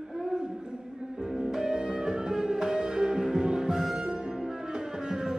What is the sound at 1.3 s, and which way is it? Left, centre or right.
Music, centre.